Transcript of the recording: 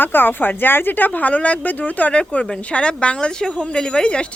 Offer, যার যেটা ভালো লাগবে দ্রুত অর্ডার করবেন। সারা বাংলাদেশে home delivery, just.